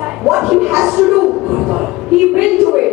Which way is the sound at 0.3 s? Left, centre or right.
Centre.